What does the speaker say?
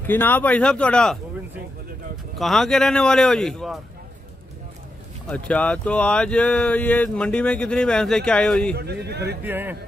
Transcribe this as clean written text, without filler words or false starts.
की नाम भाई साहब थोड़ा? गोविंद सिंह। कहाँ के रहने वाले हो जी? अच्छा, तो आज ये मंडी में कितनी भैंस लेके आए हो जी? ये जी खरीदी है।